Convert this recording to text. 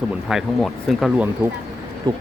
สมุนไพรทั้งหมด ซึ่งก็รวมทุก